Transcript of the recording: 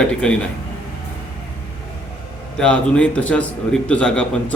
ठिकाणी नाही. त्या अजूनही तशाच रिक्त जागा.